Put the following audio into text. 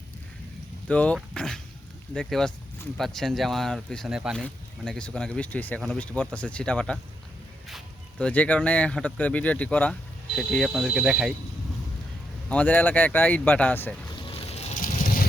তো দেখতে পাচ্ছেন যে আমার পিছনে পানি, মানে কিছুক্ষণ আগে বৃষ্টি হয়েছে, এখনও বৃষ্টি পড়তেছে ছিটাপাটা। তো যে কারণে হঠাৎ করে ভিডিওটি করা, সেটি আপনাদেরকে দেখাই। আমাদের এলাকায় একটা ইট ভাটা আছে।